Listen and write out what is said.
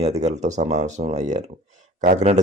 అధికారులతో సమావేశం అయ్యారు. కాకినాడ.